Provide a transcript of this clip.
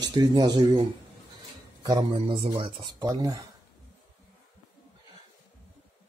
4 дня живем. Кармен называется спальня.